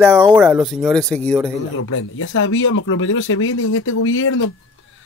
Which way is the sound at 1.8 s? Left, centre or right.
Left.